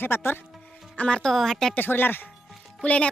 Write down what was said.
পাথর। আমার তো হাঁটতে হাঁটতে শরীর আর কুলে।